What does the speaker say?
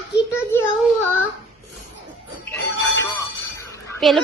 કીટો જેવું હ. પેલું.